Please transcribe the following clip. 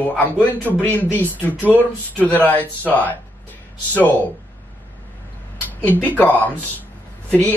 I'm going to bring these two terms to the right side. So it becomes 3.